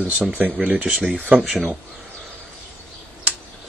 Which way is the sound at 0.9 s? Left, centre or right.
Centre.